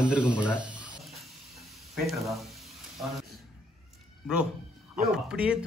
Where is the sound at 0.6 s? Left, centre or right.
Centre.